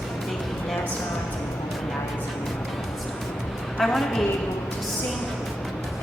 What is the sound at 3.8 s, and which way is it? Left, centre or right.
Speech, centre.